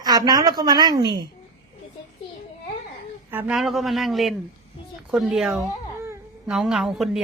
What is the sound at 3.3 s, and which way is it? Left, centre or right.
A woman's voice, centre.